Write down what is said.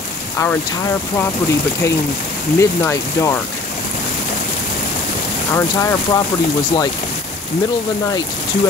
Our entire property became midnight dark. Our entire property was like middle of the night, 2